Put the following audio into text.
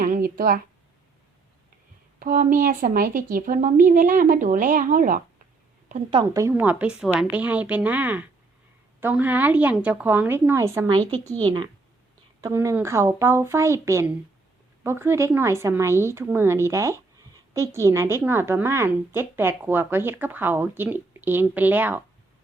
ยังนี่ตั่ว พ่อแม่สมัยแต่กี้เพิ่นบ่มีเวลามาดูแลเราหรอก เพิ่นต้องไปฮั้วไปสวนไปไร่ไปนา ต้องหาเลี้ยงเจ้าของเด็กน้อยสมัยแต่กี้น่ะ ต้องนึ่งข้าวเป่าไฟเป็น บ่คือเด็กน้อยสมัยทุกมื้อนี้เดะ แต่กี้น่ะเด็กน้อยประมาณ7-8 ขวบก็เฮ็ดกับข้าวกินเองเป็นแล้ว